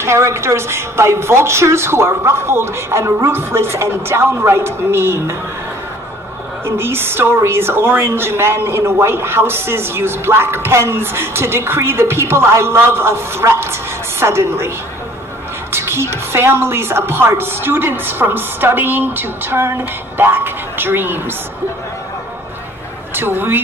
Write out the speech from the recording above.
Characters by vultures who are ruffled and ruthless and downright mean. In these stories, orange men in white houses use black pens to decree the people I love a threat suddenly. To keep families apart, students from studying, to turn back dreams. To